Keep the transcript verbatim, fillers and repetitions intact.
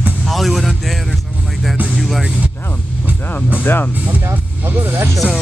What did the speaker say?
Hollywood Undead or something like that that you like. Down. I'm down. I'm down. I'm down. I'll go to that show. So.